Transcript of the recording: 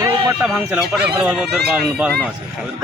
ওপারটা ভাঙছে না, ওপারে ভালোভাবে ওদের বাঁধানো আছে।